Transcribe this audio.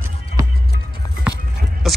Let's